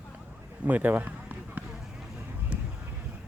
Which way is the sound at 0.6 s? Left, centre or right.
Right.